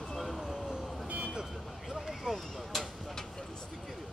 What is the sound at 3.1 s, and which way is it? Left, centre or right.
Vehicle, centre.